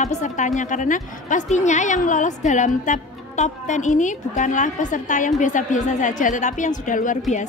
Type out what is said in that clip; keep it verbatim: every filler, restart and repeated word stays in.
Pesertanya, karena pastinya yang lolos dalam top top sepuluh ini bukanlah peserta yang biasa-biasa saja, tetapi yang sudah luar biasa.